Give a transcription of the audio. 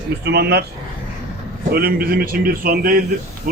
Müslümanlar, ölüm bizim için bir son değildir.